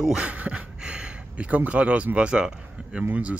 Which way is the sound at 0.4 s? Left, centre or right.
Centre.